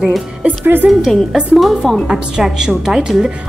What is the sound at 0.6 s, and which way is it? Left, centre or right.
Speech, right.